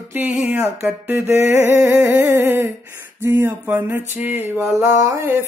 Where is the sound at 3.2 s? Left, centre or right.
Right.